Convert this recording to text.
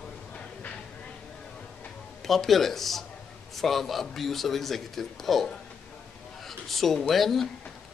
Populace from abuse of executive power. So when